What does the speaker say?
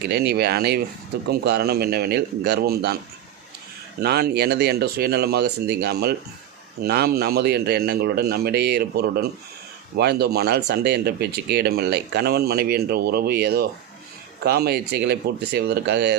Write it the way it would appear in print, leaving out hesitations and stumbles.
இவை அனைத்துக்கும் காரணம் என்னவெனில் கர்வம்தான். நான் எனது என்ற சுயநலமாக சிந்திக்காமல் நாம் நமது என்ற எண்ணங்களுடன் நம்மிடையே இருப்பவருடன் வாழ்ந்தோமானால் சண்டை என்ற பேச்சுக்கே இடமில்லை. கணவன் மனைவி என்ற உறவு ஏதோ காம இச்சைகளை பூர்த்தி செய்வதற்காக.